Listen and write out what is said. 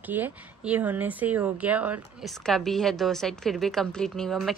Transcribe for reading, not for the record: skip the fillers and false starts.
ये होने से ही हो गया और इसका भी है दो साइड, फिर भी कंप्लीट नहीं हुआ। मैं।